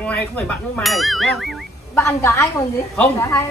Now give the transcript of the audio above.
Này không phải bạn với mày nhá. Bạn cả anh còn gì? Không. Cả hai.